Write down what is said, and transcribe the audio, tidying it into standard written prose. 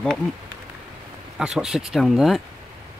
Bottom. That's what sits down there.